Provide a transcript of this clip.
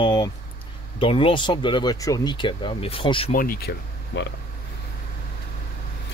Dans l'ensemble de la voiture, nickel, hein, mais franchement nickel. Voilà.